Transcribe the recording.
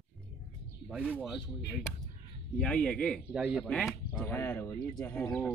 भाई, वो आज छोड़ भाई। यही है के? जाइए भाई। हैं? जहर हो रही है, जहर। ओहो।